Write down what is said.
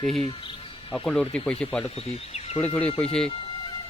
तेही अकाउंटवरती पैसे पाठवत होती. थोडे थोडे पैसे.